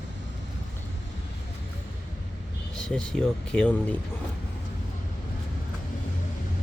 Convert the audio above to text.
Shashi okay ఉంది.